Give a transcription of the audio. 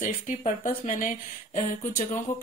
Safety purpose मैंने कुछ जगहों को।